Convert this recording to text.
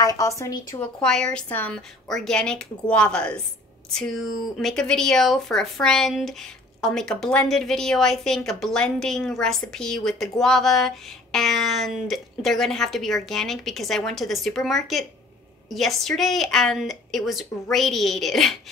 I also need to acquire some organic guavas to make a video for a friend. I'll make a blended video, I think, a blending recipe with the guava, and they're going to have to be organic because I went to the supermarket yesterday and it was radiated.